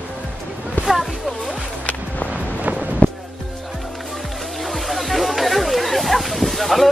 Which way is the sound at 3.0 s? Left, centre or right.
Left.